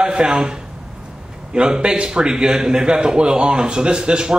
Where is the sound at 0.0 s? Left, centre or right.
Right.